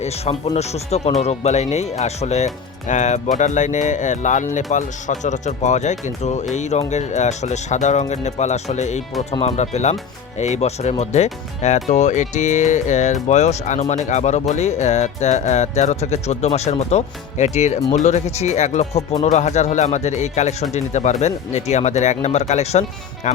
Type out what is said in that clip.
সম্পূর্ণ সুস্থ, কোনো রোগবালাই নেই। আসলে বর্ডার লাইনে লাল নেপাল সচরাচর পাওয়া যায়, কিন্তু এই রঙের আসলে সাদা রঙের নেপাল আসলে এই প্রথম আমরা পেলাম এই বছরের মধ্যে। তো এটি বয়স আনুমানিক আবারও বলি 13 থেকে 14 মাসের মতো। এটির মূল্য রেখেছি 1,15,000 হলে আমাদের এই কালেকশনটি নিতে পারবেন। এটি আমাদের 1 নম্বর কালেকশন।